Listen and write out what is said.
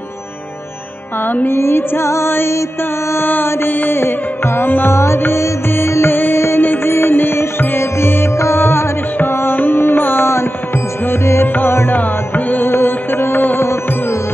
আমি চাই তারে আমার দিলেন যিনি সেবিকার সম্মান, ঝরে পড়া ধূত্র।